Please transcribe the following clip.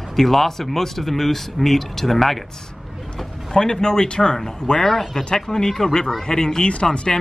The loss of most of the moose meat to the maggots. Point of no return, where the Teklanika River heading east on Stan